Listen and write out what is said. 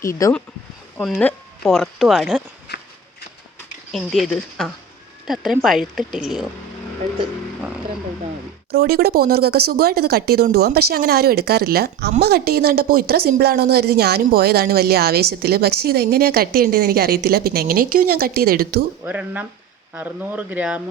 ഇതും ഒന്ന് പുറത്തുമാണ്. എന്ത് ചെയ്ത്? ആ, ഇതത്രയും പഴുത്തിട്ടില്ലയോ? പഴുത്ത്, ഇത്രയും പഴുത്താൽ മതി. റോഡിൽ കൂടെ പോകുന്നവർക്കൊക്കെ സുഖമായിട്ട് ഇത് കട്ട് ചെയ്തുകൊണ്ട് പോകാം. പക്ഷേ അങ്ങനെ ആരും എടുക്കാറില്ല. അമ്മ കട്ട് ചെയ്യുന്ന കണ്ടപ്പോൾ ഇത്ര സിമ്പിളാണോ എന്ന് കരുതി ഞാനും പോയതാണ് വലിയ ആവേശത്തിൽ. പക്ഷേ ഇതെങ്ങനെയാണ് കട്ട് ചെയ്യേണ്ടതെന്ന് എനിക്കറിയത്തില്ല. പിന്നെ എങ്ങനെയൊക്കെയോ ഞാൻ കട്ട് ചെയ്തെടുത്തു. ഒരെണ്ണം 600 ഗ്രാം.